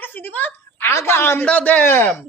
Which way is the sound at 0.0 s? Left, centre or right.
Left.